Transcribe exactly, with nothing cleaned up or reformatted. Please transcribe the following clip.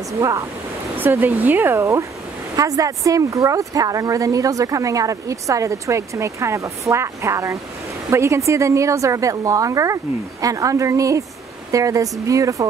As well. So the yew has that same growth pattern where the needles are coming out of each side of the twig to make kind of a flat pattern. But you can see the needles are a bit longer, mm. and underneath they're this beautiful